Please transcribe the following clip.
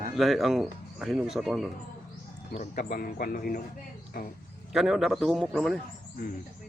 Lahi ang hinog sa kuan ron. Murag tabang ang kuan no hinog. Oh. Kani oh, dapat humok naman eh.